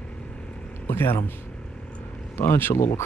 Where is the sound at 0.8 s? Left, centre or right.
Left.